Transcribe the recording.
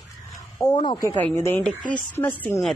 ഓണമൊക്കെ കഴിഞ്ഞു, ദേണ്ട ക്രിസ്മസ് ഇങ്ങ്.